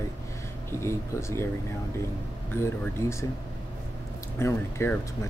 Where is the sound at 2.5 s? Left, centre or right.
Centre.